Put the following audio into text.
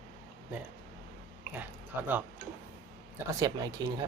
เนี่ย อ่ะถอดออก แล้วก็เสียบมาอีกทีนึงครับ